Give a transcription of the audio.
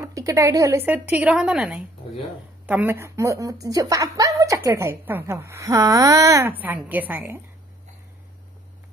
ଟିକେ ଟାଇଟ୍ ହେଲେ ସେ ଠିକ ରହନ୍ତା ନା ନାଇଁ? ତମେ ବାପା, ମୁଁ ଚକୋଲେଟ୍ ଖାଇବି, ତମେ ଖାଅ। ହଁ, ସାଙ୍ଗେ ସାଙ୍ଗେ।